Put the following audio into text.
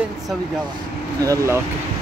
تسوي قهوة. يلا okay.